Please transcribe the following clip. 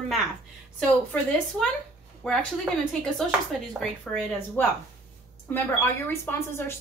Math. So for this one, we're actually going to take a social studies grade for it as well. Remember, all your responses are